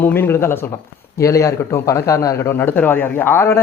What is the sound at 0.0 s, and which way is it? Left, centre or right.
Speech, centre.